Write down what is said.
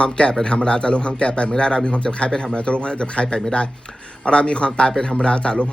ความแก่เป็นธรรมดา จะล่วงความแก่ไปไม่ได้ เรามีความเจ็บไข้เป็นธรรมดา จะล่วงความเจ็บไข้ไปไม่ได้ เรามีความตายเป็นธรรมดา จะล่วง